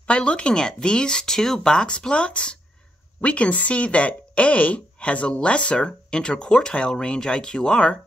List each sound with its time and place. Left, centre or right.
0.0 s a woman's voice: left